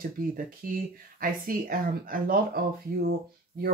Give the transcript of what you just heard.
To be the key. I see a lot of you, you're